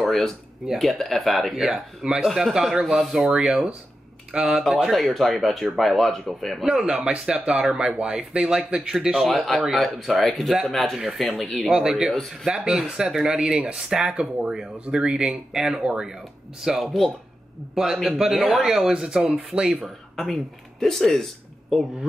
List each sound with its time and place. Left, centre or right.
0.0 s a sound: centre
0.7 s speech: centre
1.6 s speech: centre
2.2 s speech: centre
3.3 s speech: centre
7.1 s speech: right; by 11.7 s centre
11.7 s speech: centre
12.1 s speech: centre
12.4 s speech: centre
13.8 s speech: centre
16.8 s speech: centre
18.0 s speech: centre
20.2 s speech: centre